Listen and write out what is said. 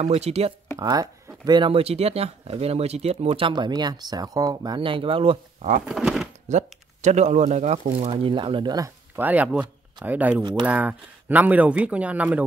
V50 chi tiết. Đấy, V50 chi tiết nhá. Đấy, V50 chi tiết 170.000, xả kho bán nhanh các bác luôn. Đó. Rất chất lượng luôn đây, các bác cùng nhìn lại một lần nữa này, quá đẹp luôn. Đấy, đầy đủ là 50 đầu vít có nhá, 50 đầu.